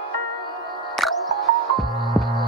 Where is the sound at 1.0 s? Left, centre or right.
Centre.